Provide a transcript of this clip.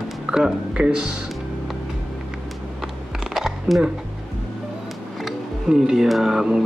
Buka case. Nah, ini dia.